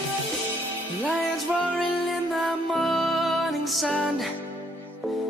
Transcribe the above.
Lions roaring in the morning sun.